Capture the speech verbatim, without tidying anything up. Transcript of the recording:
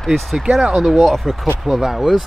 is to get out on the water for a couple of hours.